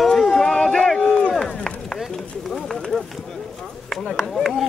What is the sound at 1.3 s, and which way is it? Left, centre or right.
Chop, centre.